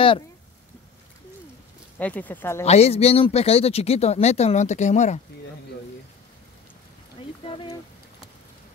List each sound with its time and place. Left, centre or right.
2.0 s speech: centre
2.6 s speech: left
7.4 s a sound: left